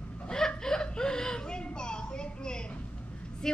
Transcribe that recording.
Edwin pa, si Edwin. Si